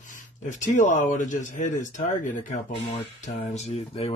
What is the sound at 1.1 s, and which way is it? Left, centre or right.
Speech, left.